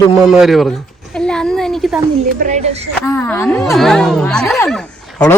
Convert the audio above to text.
ഉമ്മ എന്ന കാര്യം പറഞ്ഞു. അല്ല, അന്ന് എനിക്ക് തന്നില്ലേ ബ്രൈഡൽ? ആ, അന്ന് അത് തന്നു. അവളെ.